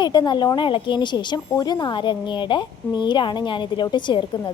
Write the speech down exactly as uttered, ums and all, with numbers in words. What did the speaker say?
ഇട്ട് നല്ലോണം ഇളക്കിയതിന് ശേഷം ഒരു നാരങ്ങയുടെ നീരാണ് ഞാനിതിലോട്ട് ചേർക്കുന്നത്.